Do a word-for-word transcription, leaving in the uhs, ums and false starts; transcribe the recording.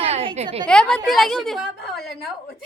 हे पण तिला घेऊ दे. भावाला नाव.